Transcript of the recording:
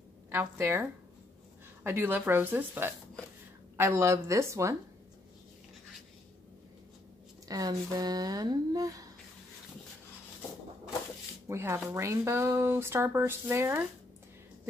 Out there. I do love roses, but I love this one. And then we have a rainbow starburst there.